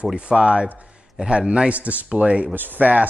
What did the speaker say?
45. It had a nice display. It was fast.